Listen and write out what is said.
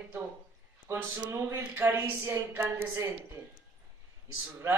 Con su núbil caricia incandescente y su